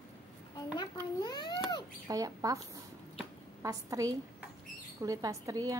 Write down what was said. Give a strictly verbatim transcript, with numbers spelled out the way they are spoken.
Enak banget. Kayak puff pastry, kulit pastry.